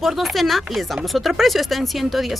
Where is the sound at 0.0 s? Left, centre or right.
Centre.